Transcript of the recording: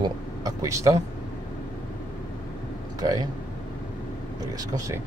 Acquista. Ok, riesco, sì.